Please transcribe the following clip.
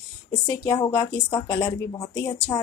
इससे क्या होगा कि इसका कलर भी बहुत ही अच्छा।